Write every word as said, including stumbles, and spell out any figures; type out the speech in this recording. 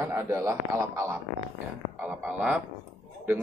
Adalah alap-alap, ya, alap-alap.